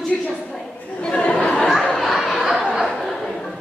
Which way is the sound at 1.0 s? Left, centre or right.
Left.